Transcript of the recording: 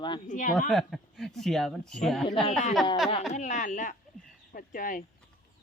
เสียเนาะ เสียมันเสีย เป็นเสียแล้ว เงินล้านแล้วพ่อจ้อย